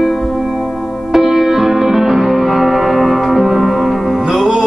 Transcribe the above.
No.